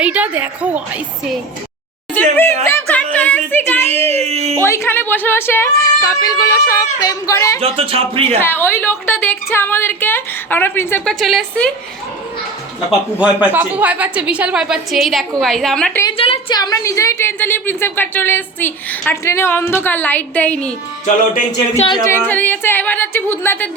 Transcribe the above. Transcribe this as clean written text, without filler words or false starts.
এইটা দেখো আইসে প্রিন্সেপ ঘাট চলে এসেছি গাইস। ওইখানে বসে বসে কাপিলগুলো সব প্রেম করে। যত ছাপড়িরা। হ্যাঁ, ওই লোকটা দেখছে আমাদেরকে। আমরা প্রিন্সেপ ঘাট চলে এসেছি। না, পাপ্পু ভয় পাচ্ছে। পাপু ভয় পাচ্ছে, বিশাল ভয় পাচ্ছে। এই দেখো গাইস, আমরা ট্রেন চালাচ্ছি, আমরা নিজেরাই ট্রেন চালিয়ে প্রিন্সেপ ঘাট চলে এসেছি। আর ট্রেনে অন্ধকার, লাইট দেয়নি। চলো, ট্রেন ছেড়ে দিচ্ছে আবার। চল, ট্রেন ছেড়ে দিয়েছে। এবার যাচ্ছি ভূতনাথের।